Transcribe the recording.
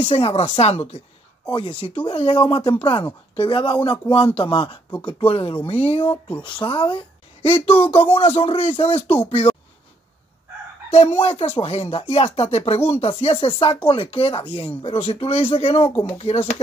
Dicen abrazándote: oye, si tú hubieras llegado más temprano, te voy a dar una cuanta más, porque tú eres de lo mío, tú lo sabes. Y tú con una sonrisa de estúpido te muestra su agenda y hasta te pregunta si ese saco le queda bien. Pero si tú le dices que no, como quiera se queda.